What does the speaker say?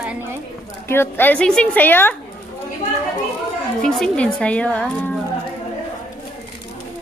Cute. Eh, sing-sing sa'yo? Sing-sing din sa'yo, ah.